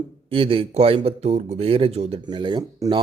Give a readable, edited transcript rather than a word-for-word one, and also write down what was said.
இது கோயம்புத்தூர் குபேர ஜோதிட நிலையம்.